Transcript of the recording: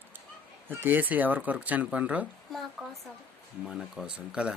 అయితే యేసు ఎవరి కొరకు చనిపోయినరు? మా కోసం. మన కోసం కదా.